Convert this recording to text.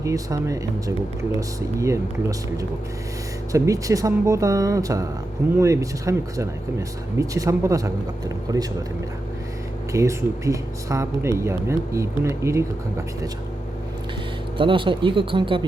3의 n제곱 플러스 2n 플러스 1제곱. 자, 밑이 3보다, 자, 분모의 밑이 3이 크잖아요. 그러면 밑이 3보다 작은 값들은 버리셔도 됩니다. 계수 b 4분의 2 하면 2분의 1이 극한값이 되죠. 따라서 이 극한값이